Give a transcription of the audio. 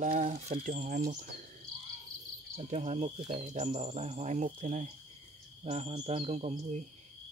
Là phân trường hoai mục. Phân trường hoai mục thì phải đảm bảo là hoai mục thế này và hoàn toàn không có mùi.